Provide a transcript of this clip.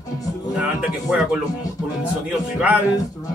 Una banda que juega con el sonido tribal.